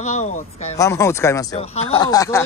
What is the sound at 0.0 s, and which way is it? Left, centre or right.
Speech, centre.